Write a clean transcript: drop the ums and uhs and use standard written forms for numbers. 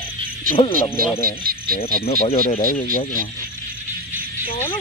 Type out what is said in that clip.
Lầm được rồi, để thùng nước bỏ vô đây để ghé cho ngoài.